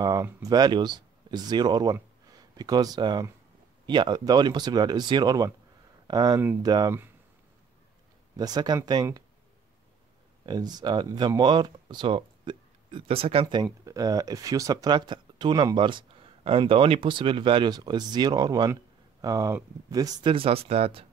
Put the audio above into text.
values is 0 or 1, because the only possible value is 0 or 1. And the second thing is if you subtract two numbers and the only possible values is 0 or 1, this tells us that